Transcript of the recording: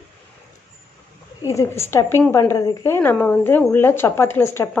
இதுக்கு ஸ்டப்பிங் பண்ணுறதுக்கு நம்ம வந்து உள்ள சப்பாத்தியில் ஸ்டப்.